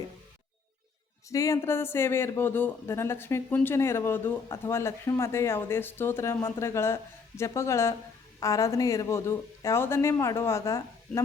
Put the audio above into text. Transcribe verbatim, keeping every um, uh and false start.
ಶ್ರೀಯಂತ್ರದ ಸೇವೆ ಇರ್ಬೋದು, ಧನಲಕ್ಷ್ಮಿ ಕುಂಚನೆ ಇರ್ಬೋದು, ಅಥವಾ ಲಕ್ಷ್ಮೀ ಮಾತೆ ಯಾವುದೇ ಸ್ತೋತ್ರ ಮಂತ್ರಗಳ ಜಪಗಳ ಆರಾಧನೆ ಇರ್ಬೋದು, ಯಾವುದನ್ನೇ ಮಾಡುವಾಗ ನಮ್ಮ.